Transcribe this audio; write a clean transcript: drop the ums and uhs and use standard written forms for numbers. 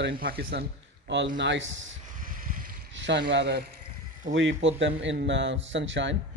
In Pakistan, all nice shine weather. We put them in sunshine.